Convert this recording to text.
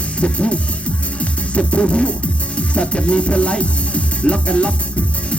เสียบหิ้ว เสียบทูหิ้ว step นี้เธอไลท์ล็อกกันล็อก